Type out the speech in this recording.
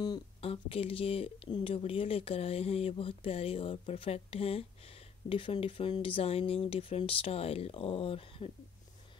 आपके लिए जो वीडियो लेकर आए हैं ये बहुत प्यारी और परफेक्ट हैं। Different different designing, different style और।